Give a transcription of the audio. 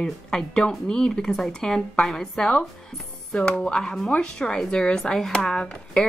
I don't need because I tan by myself. So I have moisturizers, I have air